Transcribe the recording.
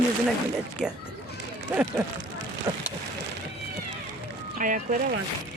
Yüzüne güneş geldi. Ayaklara bak.